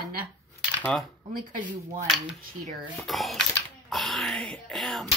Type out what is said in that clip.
Huh? Only because you won, cheater. Because I am.